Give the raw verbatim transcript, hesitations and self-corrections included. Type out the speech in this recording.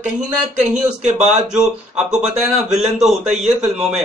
कहीं ना कहीं उसके बाद जो आपको पता है ना, विलन तो होता ही है फिल्मों में।